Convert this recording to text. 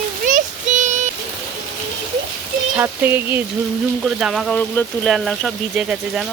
ছাদ থেকে গিয়ে ঝুমঝুম করে জামা কাপড়গুলো তুলে আনলাম, সব ভিজে গেছে জানো।